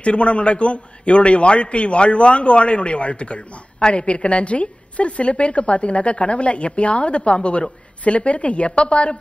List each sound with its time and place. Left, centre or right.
0.0 s a man's voice: left